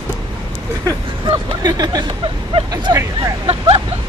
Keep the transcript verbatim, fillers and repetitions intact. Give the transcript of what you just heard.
I'm turning your crap.